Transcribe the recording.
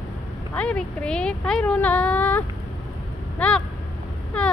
Hi, Rick Rick. Hi, Runa. Nak.